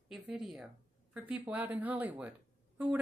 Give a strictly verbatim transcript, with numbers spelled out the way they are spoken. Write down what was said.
A video for people out in Hollywood. Who would